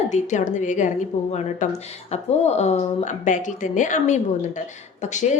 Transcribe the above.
ദീപ്തി അവിടെ നിന്ന് വേഗം ഇറങ്ങി പോവുകയാണ് കേട്ടോ. അപ്പോൾ ബാക്കിൽ തന്നെ അമ്മയും പോകുന്നുണ്ട്. പക്ഷേ